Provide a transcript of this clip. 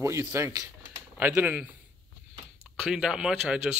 What you think? I didn't clean that much. I just